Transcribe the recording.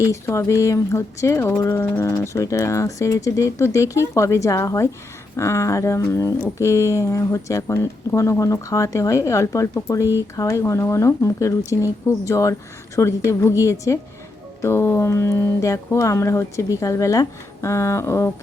এই সবে হচ্ছে ওর শরীরটা সেরেছে, তো দেখি কবে যাওয়া হয়। আর ওকে হচ্ছে এখন ঘন ঘন খাওয়াতে হয়, অল্প অল্প করেই খাওয়াই, ঘন ঘন মুখে রুচি নেই, খুব জ্বর সর্দিতে ভুগিয়েছে। তো দেখো আমরা হচ্ছে বিকালবেলা।